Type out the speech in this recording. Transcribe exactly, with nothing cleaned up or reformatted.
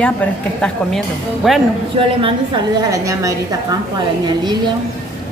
Ya, pero es que estás comiendo. Bueno. Yo le mando saludos a la niña Mayrita Campos, a la niña Lilian.